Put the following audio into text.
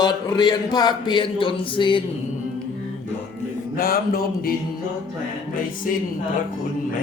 ดเรียนภาคเพียรจนสิ้น หยดหนึ่งน้ำนมดิน ไม่สิ้นพระคุณแม่